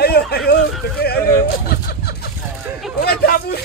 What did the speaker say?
Ayo, ayo, ayo.